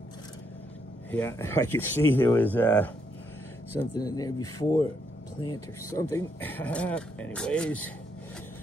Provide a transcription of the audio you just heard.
Yeah, I can see there was something in there before, plant or something. Anyways.